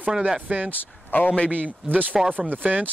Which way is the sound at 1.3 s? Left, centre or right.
Left.